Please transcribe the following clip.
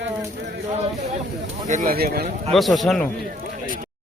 કેટલા છે? 296.